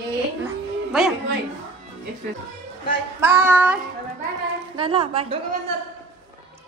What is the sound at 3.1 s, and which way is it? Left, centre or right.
Child singing, centre.